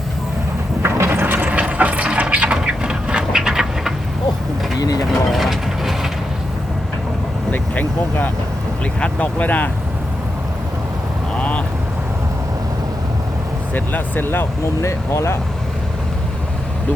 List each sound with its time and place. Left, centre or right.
0.8 s a sound: right
1.2 s a sound: right; by 3.9 s centre
5.2 s train: centre
7.5 s vehicle: left
8.8 s speech: left
11.3 s vehicle: left
13.7 s speech: left
14.8 s speech: left